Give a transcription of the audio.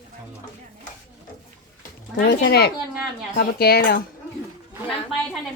โอ้ยแสดง เงินงามอย่าง ข้าไปแก้แล้ว ไปท่าน